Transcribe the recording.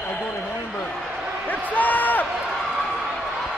I go to Herrenberg. Hips up!